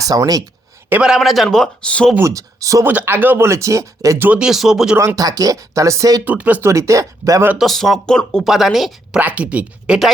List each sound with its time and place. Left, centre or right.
0.0 s speech: right
1.0 s a man's voice: centre
2.2 s speech: right
2.8 s speech: right
3.4 s speech: right
4.4 s speech: centre
4.9 s speech: right
6.2 s speech: right
6.6 s speech: right
7.6 s a man's voice: centre
8.4 s speech: centre
9.1 s speech: right